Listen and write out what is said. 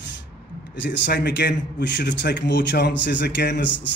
Is it the same again? We should have taken more chances again, as